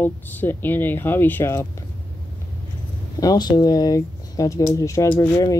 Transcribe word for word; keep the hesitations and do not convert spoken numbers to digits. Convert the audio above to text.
And a hobby shop. I also uh, got to go to Strasburg, Germany.